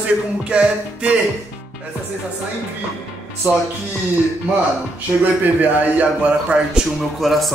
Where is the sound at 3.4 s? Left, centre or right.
Right.